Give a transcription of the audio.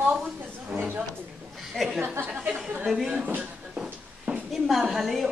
ما بود که زود نجات پیدا. ببین، این مرحله.